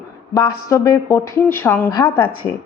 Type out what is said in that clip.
বাস্তবের কঠিন সংঘাত আছে।